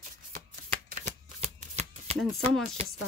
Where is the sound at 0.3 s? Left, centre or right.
Right.